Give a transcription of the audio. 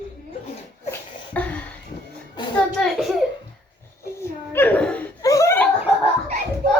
Toto.